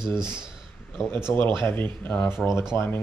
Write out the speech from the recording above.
It's a little heavy for all the climbing.